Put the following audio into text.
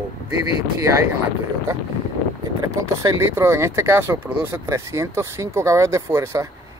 VVTi en la Toyota. El 3.6 litros en este caso produce 305 caballos de fuerza.